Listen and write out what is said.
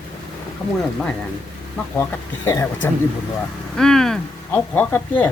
ขโมยมาหยังมาขอกับแก้ว่าซั่นที่บุญว่า อืม เอาขอกับแก้